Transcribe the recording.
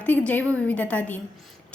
जागतिक जैवविविधता दिन.